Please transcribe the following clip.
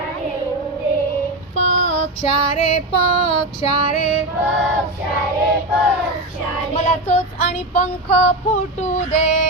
पक्षा रे पक्षा रे, मला चोच आणि पंख फुटू दे.